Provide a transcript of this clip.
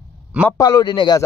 M ap pale w de nèg a.